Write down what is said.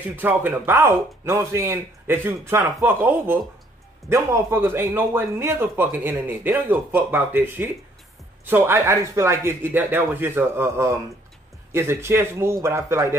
You talking about, you know what I'm saying, that you trying to fuck over, them motherfuckers ain't nowhere near the fucking internet. They don't give a fuck about that shit. So I just feel like that was just it's a chess move, but I feel like